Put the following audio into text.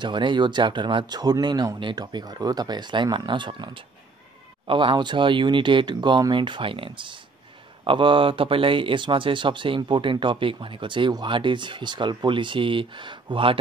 भने यो च्याप्टरमा छोड्नै नहुने टपिकहरू तपाईँ यसलाई मान्न सक्नुहुन्छ। अब आउँछ unit 8, government finance. अब तपाईँलाई यसमा चाहिँ सबसे इम्पोर्टेन्ट टपिक भनेको चाहिँ what is fiscal policy, what